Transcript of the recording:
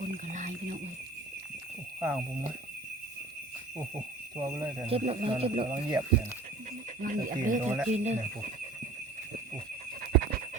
คนก็หลายพี่น้องเอ้ย โอ้ ข้างผมวะ โอ้โห ทั่วไปเลย เก็บโลด เก็บโลด ระวังเหยียบนะ ระวังเหยียบเด้อ ตีนเด้อ เนี่ย โอ้ โอ้